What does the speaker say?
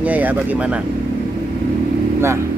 Ya bagaimana. Nah,